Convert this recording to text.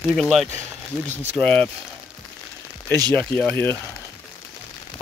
You can like, you can subscribe. It's yucky out here.